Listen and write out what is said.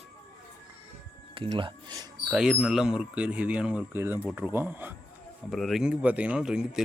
ஓகேங்களா? கயிறு நல்லா முறுக்கு கயிறு, ஹெவியான முறுக்கு கயிறு தான் போட்டிருக்கோம். அப்புறம் ரிங்கு பார்த்தீங்கன்னா ரிங்கு.